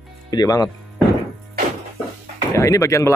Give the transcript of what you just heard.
Gede banget. Ya, ini bagian belakang.